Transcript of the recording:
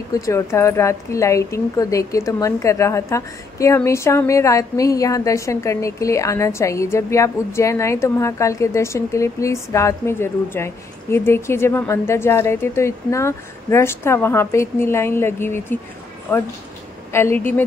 कुछ और था। और रात की लाइटिंग को देख के तो मन कर रहा था कि हमेशा हमें रात में ही यहाँ दर्शन करने के लिए आना चाहिए। जब भी आप उज्जैन आए तो महाकाल के दर्शन के लिए प्लीज़ रात में ज़रूर जाएं। ये देखिए, जब हम अंदर जा रहे थे तो इतना रश था वहाँ पे, इतनी लाइन लगी हुई थी और एलईडी में।